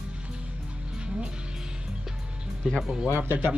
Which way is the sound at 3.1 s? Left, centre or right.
Right.